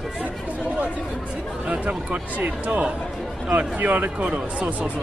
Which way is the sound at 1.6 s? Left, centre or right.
Right.